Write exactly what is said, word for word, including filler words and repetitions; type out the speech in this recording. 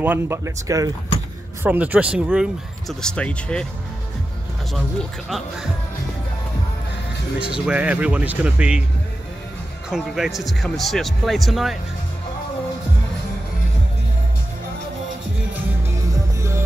One, but let's go from the dressing room to the stage here as I walk up. And this is where everyone is gonna be congregated to come and see us play tonight.